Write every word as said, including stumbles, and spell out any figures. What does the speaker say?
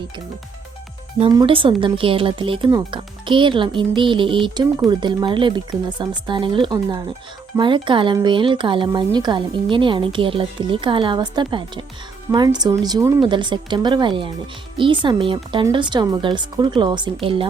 നമ്മുടെ സ്വന്തം കേരളത്തിലേക്ക് നോക്കാം. കേരളം ഇന്ത്യയിലെ ഏറ്റവും കൂടുതൽ മഴ ലഭിക്കുന്ന സംസ്ഥാനങ്ങളിൽ ഒന്നാണ്. മഴക്കാലം, വേനൽക്കാലം, മഞ്ഞുകാലം ഇങ്ങനെയാണ് കേരളത്തിലെ കാലാവസ്ഥാ pattern. Monsoon June മുതൽ സെപ്റ്റംബർ വരെയാണ്. ഈ സമയം തണ്ടർ സ്റ്റോമുകൾ, സ്കൂൾ ക്ലോസിംഗ് എല്ലാം.